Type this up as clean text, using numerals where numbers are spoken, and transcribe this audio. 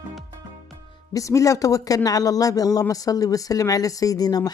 بسم الله وتوكلنا على الله، بأن اللهم صل وسلم على سيدنا محمد.